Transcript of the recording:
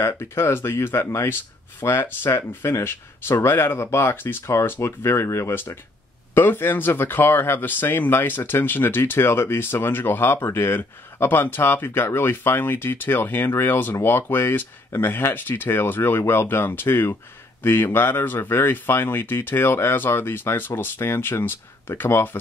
Because they use that nice flat satin finish, so right out of the box these cars look very realistic. Both ends of the car have the same nice attention to detail that the cylindrical hopper did. Up on top you've got really finely detailed handrails and walkways, and the hatch detail is really well done too. The ladders are very finely detailed, as are these nice little stanchions that come off the